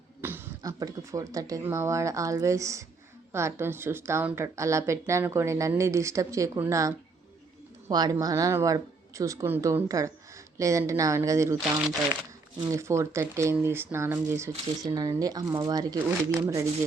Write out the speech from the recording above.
అప్పటికి 4:30. మా వాడు ఆల్వేస్ కార్టూన్స్ చూస్తూ ఉంటాడు. అలా పెట్టినా అనుకోండి, నన్ను డిస్టర్బ్ చేయకుండా వాడి మానాన వాడు చూసుకుంటూ ఉంటాడు, లేదంటే నా వెనక తిరుగుతూ ఉంటాడు. ఇంక 4:30 అయింది. స్నానం చేసి వచ్చేసినానండి. అమ్మవారికి ఒడిబియ్యం రెడీ.